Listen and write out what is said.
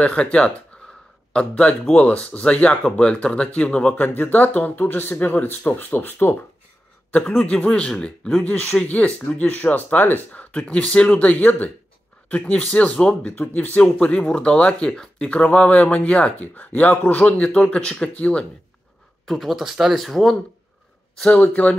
Хотят отдать голос за якобы альтернативного кандидата, он тут же себе говорит: стоп, стоп, стоп. Так люди выжили, люди еще есть, люди еще остались. Тут не все людоеды, тут не все зомби, тут не все упыри, вурдалаки и кровавые маньяки. Я окружен не только чикатилами. Тут вот остались вон целый километр.